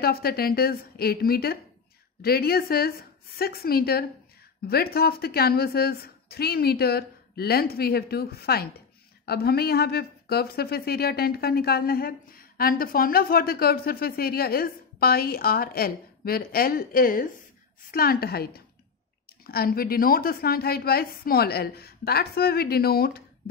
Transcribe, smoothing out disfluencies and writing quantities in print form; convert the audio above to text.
Of the tent is 8 meter, radius is 6 meter, width of the canvas is 3 meter, length we have to find. अब हमें यहाँ पे curved surface area tent का निकालना है and the formula for the curved surface area is pi r l, where L is slant height and we denote the slant height by small l. That's why we denote